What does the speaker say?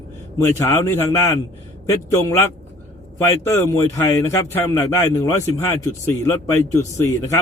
เมื่อเช้านี้ทางด้านเพชรจงรัก ไฟเตอร์มวยไทยนะครับชั่งน้ำหนักได้ 115.4 ลดไปจุด4นะครับ